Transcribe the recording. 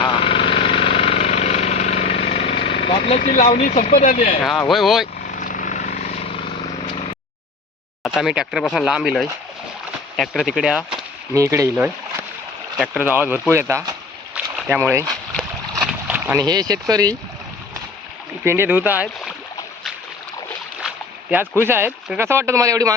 हा. बाबल्याची लावणी संपत आली आहे. हा, होय. आता मी ट्रॅक्टरपासून लांब इलोय. ट्रॅक्टर तिकडे आ, मी इकडे इलोय. ट्रॅक्टरचा आवाज भरपूर येता त्यामुळे. आणि हे शेतकरी पेंडे धुत आहेत, ते आज खुश आहेत. तर कसं वाटतं तुम्हाला एवढी?